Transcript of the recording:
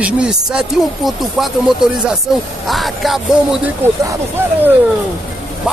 2007, 1.4 motorização. Acabamos de encontrar no feirão.